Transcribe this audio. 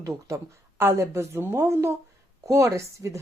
Продуктом, але безумовно користь від